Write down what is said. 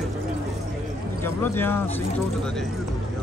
རྒྱབ་ལོགས་དེ་ཡང་སིང་ཚོགས་དེ་ད་དེ་གཡུ་འགྲོ་དེ་ཡང་།